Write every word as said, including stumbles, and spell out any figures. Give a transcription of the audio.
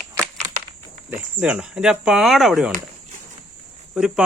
ദേ ഇത് കണ്ടോ, അതിന്റെ ആ പാട അവിടെ ഉണ്ട് ഒരു.